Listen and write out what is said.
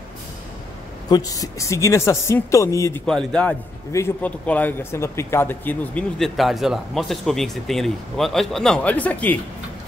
Seguindo essa sintonia de qualidade, veja o protocolo sendo aplicado aqui nos mínimos detalhes. Olha lá, mostra a escovinha que você tem ali. Não, olha isso aqui.